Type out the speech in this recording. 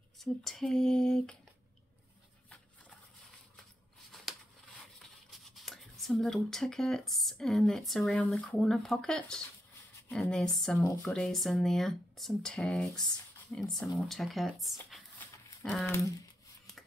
It's a tag, some little tickets, and that's around the corner pocket. And there's some more goodies in there, some tags and some more tickets.